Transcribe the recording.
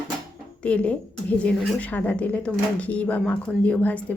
তেলে ভেজে নেবো। সাদা তেলে, তোমরা ঘি বা মাখন দিয়েও ভাজতে।